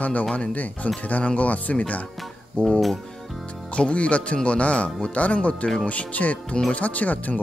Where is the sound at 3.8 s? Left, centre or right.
Left.